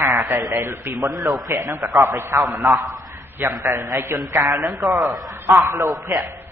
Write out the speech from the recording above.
ទៅ ដែលពីមុនលោភៈហ្នឹងប្រកបដោយសោមនស្សចឹងទៅ ហើយជួនកាលហ្នឹងក៏អស់លោភៈ។